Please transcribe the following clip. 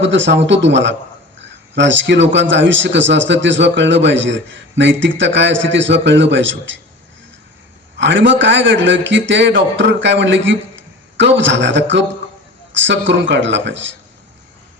बद्दल सांगतो तुम्हाला. राजकीय लोकांचं आयुष्य कसं असतं ते सुद्धा कळलं पाहिजे, नैतिकता काय असते ते सुद्धा कळलं पाहिजे शेवटी. आणि मग काय घडलं की ते डॉक्टर काय म्हणले की कप झाला, आता कप सक करून काढला पाहिजे.